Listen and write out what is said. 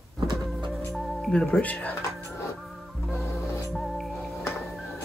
I'm gonna brush.